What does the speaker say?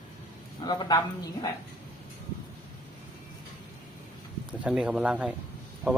แล้วก็ดำอย่างนี้แหละ ช่างเรียกเขามาล้างให้